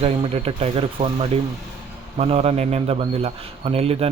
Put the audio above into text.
ಇಮಿಡಿಯೇಟಾಗಿ ಟೈಗರ್ಗೆ ಫೋನ್ ಮಾಡಿ, ಮನೋಹರ ನಿನ್ನೆಯಿಂದ ಬಂದಿಲ್ಲ, ಅವನು ಎಲ್ಲಿದ್ದಾನೆ?